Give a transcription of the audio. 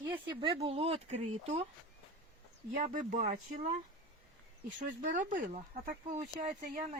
Якщо би було відкрито, я би бачила і щось би робила. А так виходить, я на